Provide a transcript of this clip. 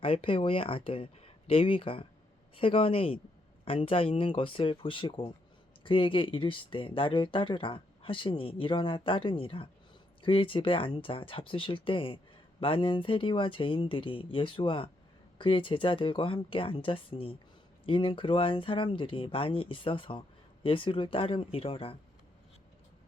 알패오의 아들 레위가 세관에 앉아 있는 것을 보시고 그에게 이르시되 나를 따르라 하시니 일어나 따르니라. 그의 집에 앉아 잡수실 때에 많은 세리와 죄인들이 예수와 그의 제자들과 함께 앉았으니 이는 그러한 사람들이 많이 있어서 예수를 따름이러라.